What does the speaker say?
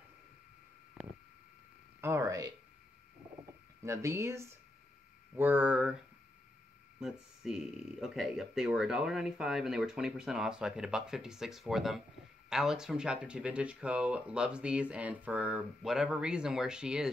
All right. Now these were, let's see. Okay, yep, they were $1.95 and they were 20% off, so I paid $1.56 for them. Alex from Chapter 2 Vintage Co. loves these, and for whatever reason where she is,